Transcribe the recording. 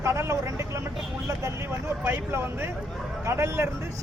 கடல்ல ஒரு 2 கிலோமீட்டருக்கு உள்ள தள்ளி வந்து ஒரு பைப்ல வந்து கடல்ல இருந்து.